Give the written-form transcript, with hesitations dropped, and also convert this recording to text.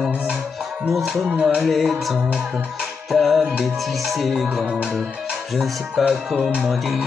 Montre-moi l'exemple, ta bêtise est grande, je ne sais pas comment dire.